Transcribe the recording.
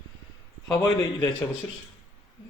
Havayla ile çalışır.